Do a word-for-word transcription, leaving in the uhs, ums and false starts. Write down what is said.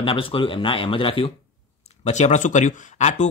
આપણે શું કર્યું? એમના એમ જ રાખ્યું. પછી આપણે શું કર્યું? આ ટુ.